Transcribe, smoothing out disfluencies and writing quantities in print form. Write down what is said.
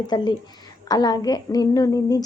తల్లి. అలాగే నిన్ను నిందించి.